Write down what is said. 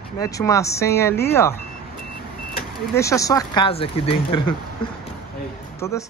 Mete uma senha ali, ó. E deixa a sua casa aqui dentro. Toda.